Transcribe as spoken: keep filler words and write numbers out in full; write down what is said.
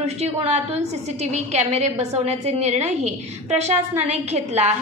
दृष्टिकोनातून सीसीटीव्ही कॅमेरे बसवण्याचे निर्णयही प्रशासनाने घेतला आहे.